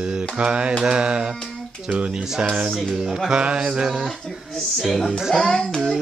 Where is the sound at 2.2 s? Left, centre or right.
Centre.